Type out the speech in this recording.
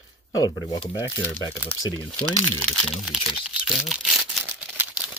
Hello everybody, welcome back. You're back of Obsidian Flame. New to the channel, be sure to subscribe.